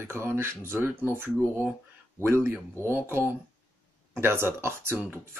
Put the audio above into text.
Amerikanischen Söldnerführer William Walker, der seit 1805.